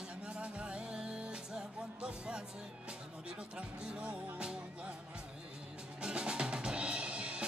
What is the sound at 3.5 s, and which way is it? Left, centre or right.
Music, centre.